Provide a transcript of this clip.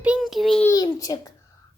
Пінгвінчик.